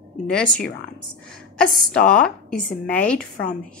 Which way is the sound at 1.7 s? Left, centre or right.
Centre.